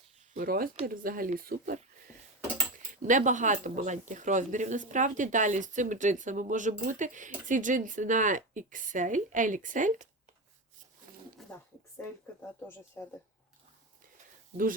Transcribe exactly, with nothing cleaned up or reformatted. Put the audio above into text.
Розмір взагалі супер. Небагато маленьких розмірів насправді. Далі з цими джинсами може бути. Ці джинси на X L, L X L. Да, X L, да, тоже сяде. Дуже.